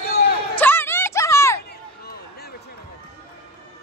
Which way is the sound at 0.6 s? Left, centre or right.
Centre.